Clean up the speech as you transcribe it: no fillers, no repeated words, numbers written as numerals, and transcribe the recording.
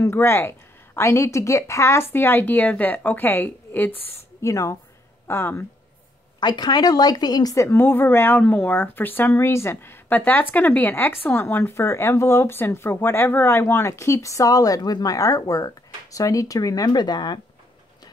Gray. I need to get past the idea that, okay, it's, you know, I kind of like the inks that move around more for some reason. But that's going to be an excellent one for envelopes and for whatever I want to keep solid with my artwork. So I need to remember that.